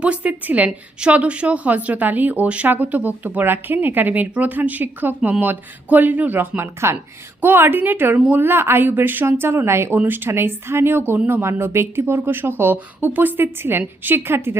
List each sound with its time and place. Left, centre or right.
0.0 s a woman's voice: centre
6.6 s a woman's voice: right